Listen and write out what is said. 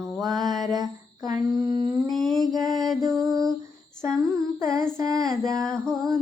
ಕಣ್ಣಿಗದು ಸಂತಸದ.